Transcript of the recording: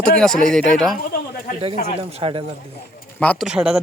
কত কিনা ছিল এই যে এটা? এটা? এটা কিনছিলাম 60,000 দিয়ে। মাত্র 60,000।